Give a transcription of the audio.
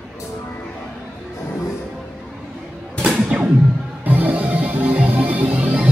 (no speech)